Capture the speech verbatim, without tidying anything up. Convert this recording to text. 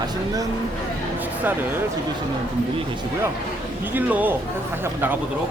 맛있는 식사를 즐기시는 분들이 계시고요. 이 길로 해서 다시 한번 나가보도록.